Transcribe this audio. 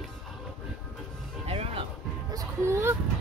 I don't know. That's cool.